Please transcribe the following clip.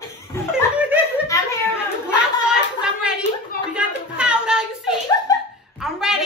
I'm here with gloves on because I'm ready. We got the powder, you see? I'm ready.